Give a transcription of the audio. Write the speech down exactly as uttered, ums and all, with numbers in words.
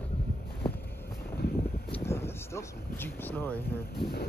There's still some deep snow right here.